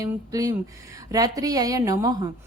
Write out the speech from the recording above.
ક્લીમ રાત્રિયાય નમઃ.